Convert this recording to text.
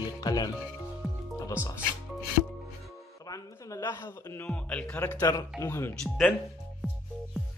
قلم الرصاص. طبعا مثل ما نلاحظ انه ال character مهم جدا.